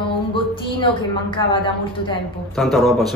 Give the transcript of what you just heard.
Un bottino che mancava da molto tempo. Tanta roba.